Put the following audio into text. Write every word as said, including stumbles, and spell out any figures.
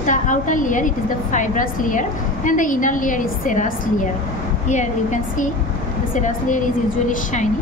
The outer layer, it is the fibrous layer, and the inner layer is serous layer. Here you can see the serous layer is usually shiny.